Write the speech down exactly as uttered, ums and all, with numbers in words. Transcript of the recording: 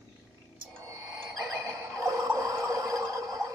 (no speech)